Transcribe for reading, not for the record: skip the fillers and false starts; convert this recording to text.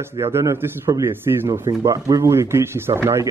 I don't know if this is probably a seasonal thing, but with all the Gucci stuff now, you get